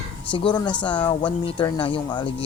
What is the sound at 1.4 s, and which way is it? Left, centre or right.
Speech, left.